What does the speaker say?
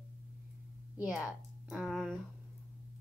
Yeah.